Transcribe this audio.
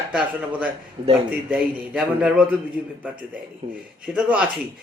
একটা আসনে বোধহয় প্রার্থী দেয়নি, ডায়মন্ড হারবার তো বিজেপি প্রার্থী দেয়নি, সেটা তো আছেই।